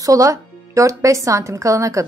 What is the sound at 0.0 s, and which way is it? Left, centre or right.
Speech, right.